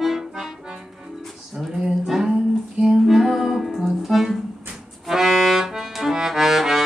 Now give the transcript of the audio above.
それだけのこと。